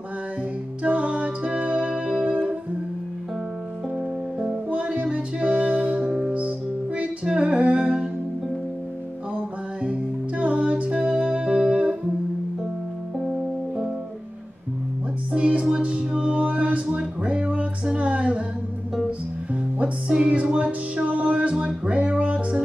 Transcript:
My daughter, what images return, oh my daughter? What seas, what shores, what gray rocks and islands, what seas, what shores, what gray rocks and